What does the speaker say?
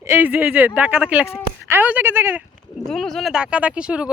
এই যে ধাক্কা ধাক্কি লাগছে। আয়, ওই জায়গায় জায়গায় দুজনে ধাক্কা ধাক্কি শুরু।